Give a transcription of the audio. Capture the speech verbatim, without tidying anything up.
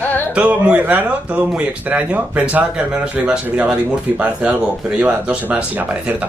Todo muy raro, todo muy extraño. Pensaba que al menos le iba a servir a Buddy Murphy para hacer algo, pero lleva dos semanas sin aparecer.